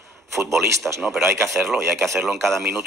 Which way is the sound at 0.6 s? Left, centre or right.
Centre.